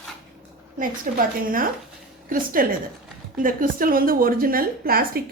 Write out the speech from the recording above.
Next பார்த்தீங்கன்னா crystal. இது இந்த கிறிஸ்டல் வந்து ஒரிஜினல் பிளாஸ்டிக்.